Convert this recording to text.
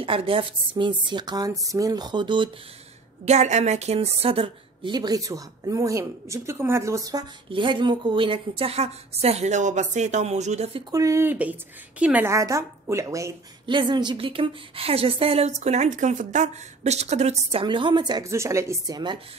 الارداف، تسمين السيقان، تسمين الخدود، كاع الأماكن، الصدر اللي بغيتوها. المهم جبت لكم هذه الوصفة اللي هذه المكونات نتاعها سهلة وبسيطة وموجودة في كل بيت كما العادة والعوايد. لازم نجيب لكم حاجة سهلة وتكون عندكم في الدار باش تقدروا تستعملوها وما تعكزوش على الاستعمال.